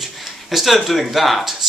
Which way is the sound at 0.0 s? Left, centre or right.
Centre.